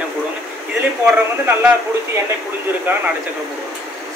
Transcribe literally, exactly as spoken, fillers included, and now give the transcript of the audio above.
போடுவாங்க. இதுலேயும் போடுறவங்க வந்து நல்லா பிடிச்சி எண்ணெய் புழிஞ்சிருக்காங்க நாட்டு சக்கரை போடுவாங்க.